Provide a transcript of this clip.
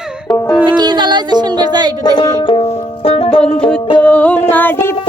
কি জ্বালা হয়েছে শুনবে যাই একটু দেখি। বন্ধু তোমারি।